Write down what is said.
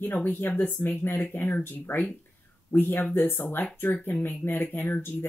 You know, we have this magnetic energy, right? We have this electric and magnetic energy.